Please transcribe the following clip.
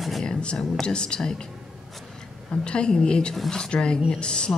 There, and so we'll just take, I'm taking the edge, but I'm just dragging it slightly.